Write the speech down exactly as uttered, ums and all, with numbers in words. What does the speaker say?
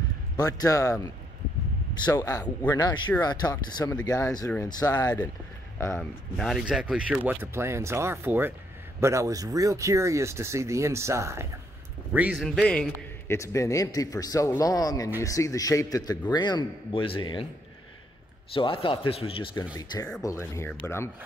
But, um, so uh, we're not sure. I talked to some of the guys that are inside and um, not exactly sure what the plans are for it, but I was real curious to see the inside. Reason being, it's been empty for so long, and you see the shape that the Grimm was in. So I thought this was just gonna be terrible in here, but I'm